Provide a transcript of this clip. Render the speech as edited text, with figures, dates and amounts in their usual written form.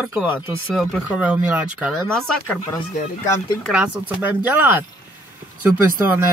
To svého plechového miláčka, to je masakr prostě, říkám, ty kráso, co budem dělat? Jsou pěstované.